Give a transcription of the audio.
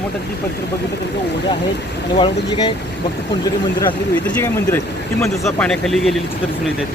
वाळवंटातील परिसर बघितलं तर इथं ओढे आहेत आणि वाळवंटात जे काही भक्त पुंडलिक मंदिर असले, इतर जे काही मंदिर आहेत ती मंदिर सुद्धा पाण्याखाली गेलेली चित्र दिसून येत आहेत.